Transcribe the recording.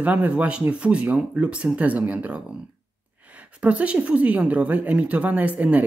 Nazywamy właśnie fuzją lub syntezą jądrową. W procesie fuzji jądrowej emitowana jest energia.